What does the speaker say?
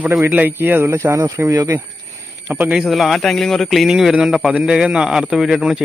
ഇവിടെ വീട്ടിൽ ലൈക്ക് ചെയ്യുക, അതുപോലെ ചാനൽ സബ്സ്ക്രൈബ് ചെയ്യുക. ഓക്കെ, അപ്പം ഗൈസ്, അതിൽ ആ ടാങ്കിലും ഒരു ക്ലീനിങ് വരുന്നുണ്ട്. അപ്പോൾ അതിന്റെ അടുത്ത വീഡിയോ ആയിട്ട് നമ്മൾ.